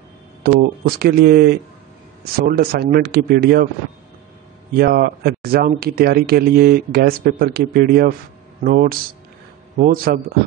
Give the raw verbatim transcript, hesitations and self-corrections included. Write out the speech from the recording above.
तो उसके लिए सोल्ड असाइनमेंट की P D F या एग्ज़ाम की तैयारी के लिए गैस पेपर की P D F, notes, वो सब।